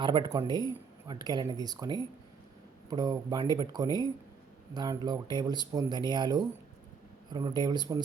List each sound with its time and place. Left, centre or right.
0.0 s speech: centre